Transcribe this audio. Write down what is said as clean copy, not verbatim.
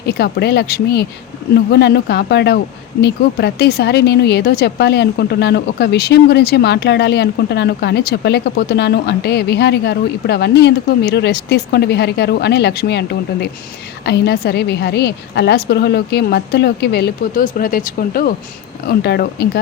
ఇక అప్పుడే లక్ష్మి, నువ్వు నన్ను కాపాడావు, నీకు ప్రతిసారి నేను ఏదో చెప్పాలి అనుకుంటున్నాను, ఒక విషయం గురించి మాట్లాడాలి అనుకుంటున్నాను, కానీ చెప్పలేకపోతున్నాను అంటే విహారి గారు ఇప్పుడు అవన్నీ ఎందుకు, మీరు రెస్ట్ తీసుకోండి విహారి గారు అని లక్ష్మి అంటూ ఉంటుంది. అయినా సరే విహారి అలా స్పృహలోకి మత్తులోకి వెళ్ళిపోతూ స్పృహ తెచ్చుకుంటూ ఉంటాడు. ఇంకా.